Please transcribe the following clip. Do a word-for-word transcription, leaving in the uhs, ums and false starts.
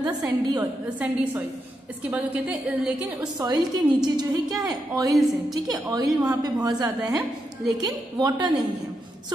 The sandy sandy soil. इसके बाद वो कहते हैं, लेकिन उस सॉइल के नीचे जो है क्या है, ऑयल्स हैं, ठीक है, ऑयल वहां पे बहुत ज्यादा है लेकिन वाटर नहीं है।